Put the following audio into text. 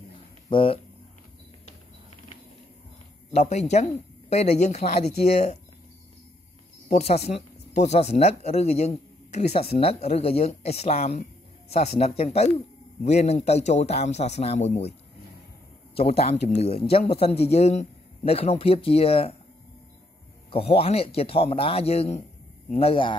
បើដល់ពេលអញ្ចឹងពេលដែលយើងក្លាយទៅជាពុទ្ធសាសនិកឬក៏យើងគ្រិស្តសាសនិកឬក៏យើងអ៊ីស្លាមសាសនិកអញ្ចឹងទៅវានឹងទៅចូលតាមសាសនាមួយមួយចូលតាមជំនឿអញ្ចឹងបើសិនជាយើងនៅក្នុងភាពជាកុហកនេះជាធម្មតាយើងនៅអា។